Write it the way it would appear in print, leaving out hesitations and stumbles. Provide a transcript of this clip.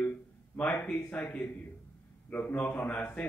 My peace I give you. Look not on our sins.